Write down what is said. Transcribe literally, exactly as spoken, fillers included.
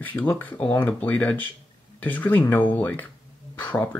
If you look along the blade edge, there's really no like proper